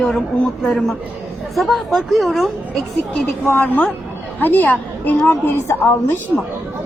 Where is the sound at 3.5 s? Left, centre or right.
Left.